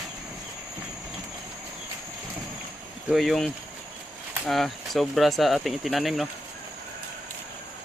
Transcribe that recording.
Ito yung sobra sa ating itinanim, no.